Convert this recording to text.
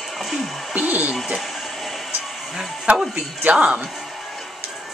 I'll be beaned. That would be dumb.